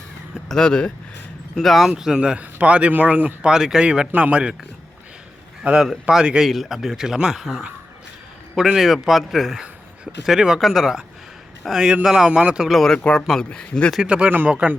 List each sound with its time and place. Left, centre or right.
0.4 s speech: centre
1.5 s speech: centre
2.0 s speech: centre; by 3.3 s right
3.4 s speech: centre
4.1 s speech: right
5.6 s speech: right
6.5 s speech: centre
9.6 s speech: centre
12.6 s speech: centre
13.4 s speech: left
14.0 s speech: right
14.3 s speech: right